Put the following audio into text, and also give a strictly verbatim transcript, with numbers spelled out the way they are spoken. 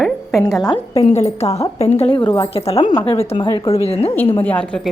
பெண்களால் பெண்களுக்காக பெண்களை உருவாக்கிய தளம் மகிழ்வித்த மகள் குழுவிலிருந்து இந்துமதி ஆர்கிற.